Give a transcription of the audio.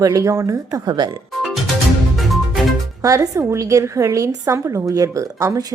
வெளியான தகவல். அரசு ஊழியர்களின் சம்பள உயர்வு அமைச்சர்.